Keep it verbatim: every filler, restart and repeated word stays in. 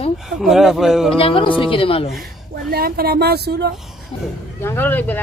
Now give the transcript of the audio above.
Mara fa. Jangaro su kide malo. Wallahi an fana ma sulo. Jangaro le.